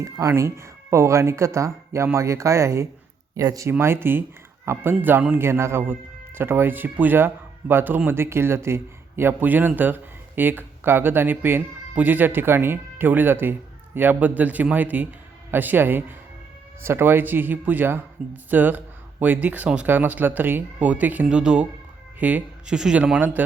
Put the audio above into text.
आणि पौराणिक कथा यामागे काय आहे याची माहिती आपण जाणून घेणार आहोत. सटवाईची पूजा बाथरूममध्ये केली जाते. या पूजेनंतर एक कागद आणि पेन पूजेच्या ठिकाणी ठेवले जाते. याबद्दलची माहिती अशी आहे. सटवाईची ही पूजा जर वैदिक संस्कार नसला तरी बहुतेक हिंदू लोक हे शिशुजन्मानंतर.